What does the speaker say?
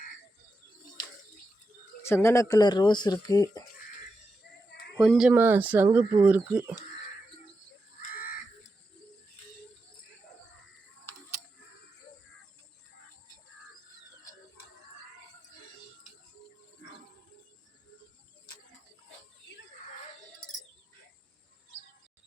சந்தன colour rose இருக்குது. கொஞ்சமாக சங்குப்பூ இருக்குது.